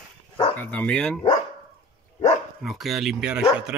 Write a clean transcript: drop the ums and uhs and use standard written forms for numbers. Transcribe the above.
Acá también. Nos queda limpiar allá atrás.